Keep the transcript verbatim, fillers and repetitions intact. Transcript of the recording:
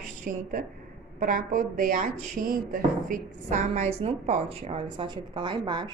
Tinta pra poder a tinta fixar mais no pote. Olha, essa tinta tá lá embaixo.